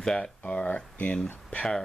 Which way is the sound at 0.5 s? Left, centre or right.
Left.